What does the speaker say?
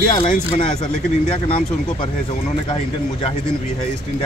India alliance बनाया sir, लेकिन India के नाम से उनको परहेज है। उन्होंने कहा इंडियन मुजाहिदीन भी है, ईस्ट इंडिया।